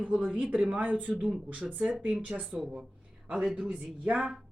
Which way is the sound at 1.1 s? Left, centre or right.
Centre.